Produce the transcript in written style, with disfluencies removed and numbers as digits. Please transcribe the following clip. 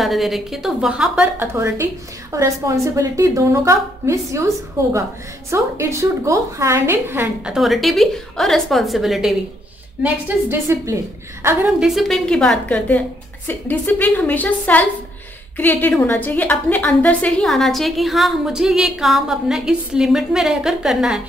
ज़्यादा दे रखी है, तो वहां पर अथॉरिटी और रेस्पॉन्सिबिलिटी दोनों का मिसयूज होगा। So it should go hand in hand, authority भी और रेस्पॉन्सिबिलिटी भी। Next is discipline. अगर हम डिसिप्लिन की बात करते हैं, डिसिप्लिन हमेशा सेल्फ क्रिएटेड होना चाहिए, अपने अंदर से ही आना चाहिए कि हाँ मुझे ये काम अपना इस लिमिट में रहकर करना है।